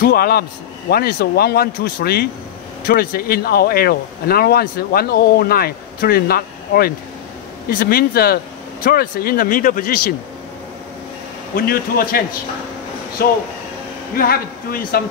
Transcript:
Two alarms. One is 1123, turret in out error. Another one is 1009, turret not orient. It means the turret in the middle position when you tool change. So you have doing some.